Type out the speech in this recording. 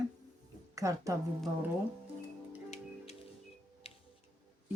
Karta wyboru.